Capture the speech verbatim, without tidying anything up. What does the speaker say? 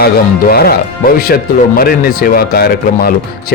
ద్వారా భవిష్యత్తులో మరిన్ని సేవా కార్యక్రమాలు.